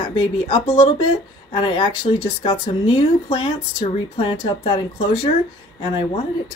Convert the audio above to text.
That baby up a little bit, and I actually just got some new plants to replant up that enclosure, and I wanted it to